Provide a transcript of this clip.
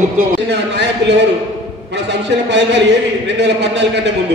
ప్రభుత్వం నాయకులు ఎవరు? మన సంక్షేమ పథకాలు ఏవి 2014 కంటే ముందు?